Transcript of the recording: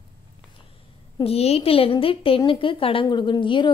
இங்கே 8லேருந்து 10க்கு கடன் கொடுக்கணும். ஜீரோ.